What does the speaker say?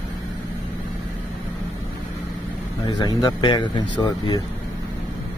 Mas ainda pega aqui em Seladeira.